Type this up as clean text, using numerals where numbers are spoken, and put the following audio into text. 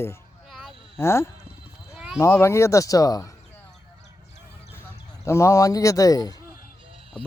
হ্যাঁ, মামা ভাঙ্গি খেতে আসছ? তো মামা ভাঙ্গি খেতে।